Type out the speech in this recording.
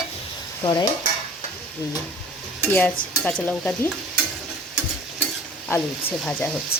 কড়াই পেঁয়াজ কাঁচা লঙ্কা দিয়ে আলু উচ্ছে ভাজা হচ্ছে।